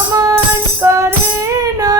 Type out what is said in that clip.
કરે.